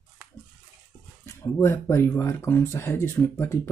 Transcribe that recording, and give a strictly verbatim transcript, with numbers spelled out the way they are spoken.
वह परिवार कौन सा है जिसमें पति।